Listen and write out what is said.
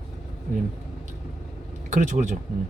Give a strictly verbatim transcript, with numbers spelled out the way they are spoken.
음. 그렇죠, 그렇죠. 음.